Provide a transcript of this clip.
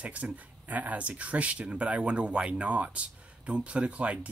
And as a Christian, but I wonder why not? Don't political